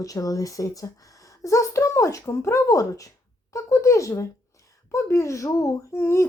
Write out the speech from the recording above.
Почала лисиця. За струмочком праворуч. Та куди ж ви? Побіжу, ні.